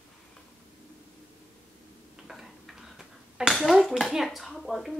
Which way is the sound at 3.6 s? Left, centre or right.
Centre.